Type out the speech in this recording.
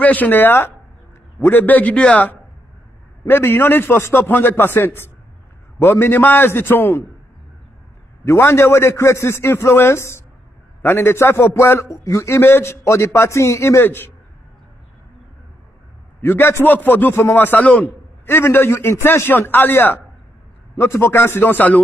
Jɛnɛreshɔn dɛn ya, wi de beg yu de. Mebi yu nɔ nid fɔ stɔp 100%, bɔt minimayz di ton. Di wan dɛn we de kriet dis influɛns, na dɛn de tray fɔ pwɛl yu imej ɔ di pati in imej. Yu gɛt wok fɔ du fɔ Mama Salon, ivin do yu intɛnshɔn earlier nɔto fɔ kam sidɔm Salon.